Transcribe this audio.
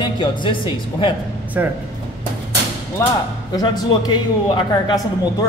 Tem aqui, ó, 16, correto? Certo. Lá eu já desloquei a carcaça do motor.